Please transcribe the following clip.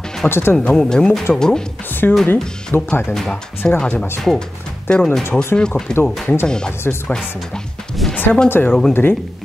어쨌든 너무 맹목적으로 수율이 높아야 된다 생각하지 마시고 때로는 저수율 커피도 굉장히 맛있을 수가 있습니다. 세 번째, 여러분들이